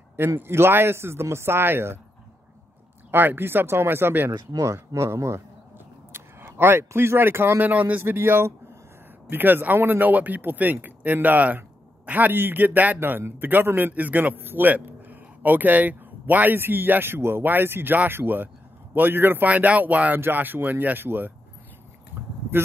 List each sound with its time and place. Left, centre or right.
0.4 s speech: right
3.1 s a man's voice: right
4.5 s speech: right
4.7 s speech: right
6.1 s a sound: right
6.9 s a man's voice: right
7.7 s speech: right
8.0 s a man's voice: right
19.5 s a man's voice: right